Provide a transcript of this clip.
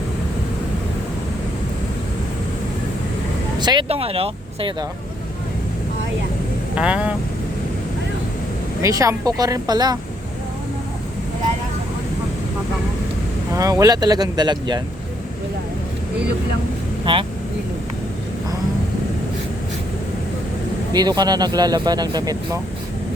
Sa'yo tong ano? Sa'yo to? Oh, yeah. Ah. May shampoo ka rin pala. Wala lang sa mabango. Ah, wala talagang dalag dyan. Wala. Ilog lang. Ha? Ilog. Ah. Dito ka na naglalaba ng damit mo?